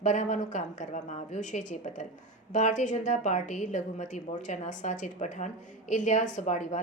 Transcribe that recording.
બનાવવાનું કામ કરવામાં આવ્યું છે, જે બદલ ભારતીય જનતા પાર્ટી લઘુમતી મોરચાના સાજિદ પઠાણ, ઇલિયાસ વાડીવાલા.